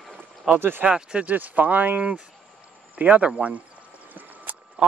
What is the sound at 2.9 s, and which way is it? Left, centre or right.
Speech, right.